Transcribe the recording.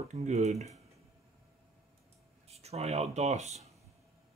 Working good. Let's try out DOS.